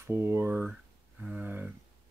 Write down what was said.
For